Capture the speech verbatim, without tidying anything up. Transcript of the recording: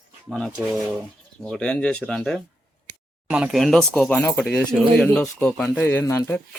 మనకు ఒకటి ఏం చేసారంటే మనకు ఎండోస్కోప్ అని ఒకటి చేసారు. ఎండోస్కోప్ అంటే ఏంటంటే.